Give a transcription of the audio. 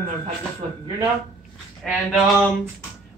I've had this for like a year now, and.